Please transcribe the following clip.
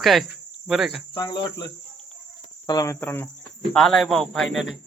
काय बरं आहे का? चांगलं वाटलं. चला मित्रांनो, आलाय भाऊ फायनली.